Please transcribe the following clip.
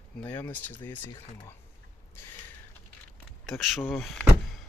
В наявності, здається, їх нема. Так що.